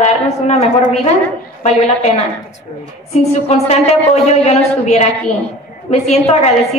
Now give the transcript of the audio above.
Darnos una mejor vida, valió la pena. Sin su constante apoyo yo no estuviera aquí. Me siento agradecida.